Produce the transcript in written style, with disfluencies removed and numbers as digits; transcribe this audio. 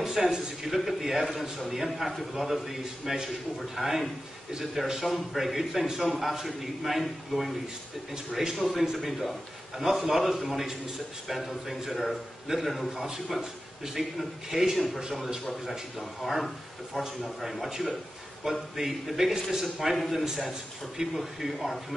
Sense is, if you look at the evidence on the impact of a lot of these measures over time, is that there are some very good things, some absolutely mind-blowingly inspirational things that have been done. An awful lot of the money has been spent on things that are of little or no consequence. There's an occasion where some of this work has actually done harm, but fortunately not very much of it. But the biggest disappointment, in a sense, for people who are committed